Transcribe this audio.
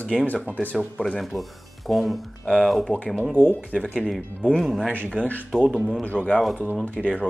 Games aconteceu, por exemplo, com o Pokémon GO, que teve aquele boom, né, gigante, todo mundo jogava, todo mundo queria jogar.